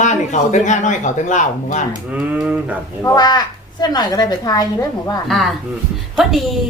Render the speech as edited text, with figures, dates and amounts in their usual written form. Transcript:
านนี่เขาถึงห้าน้อยเขาถึงลาวเมื่อวานนี่ นั่นเห็นบ่ เพราะว่าเส้นหน่อยก็ได้ไปทายอยู่เด้อหมู่บ้าน ค่ะ อืม พอดี